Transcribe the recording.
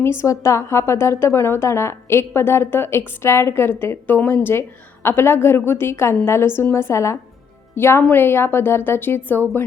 मी स्वतः हा पदार्थ बनवताना एक पदार्थ एक्स्ट्रा ॲड करते, तो म्हणजे आपला घरगुती कांदा लसूण मसाला. यामुळे या पदार्थाची चव.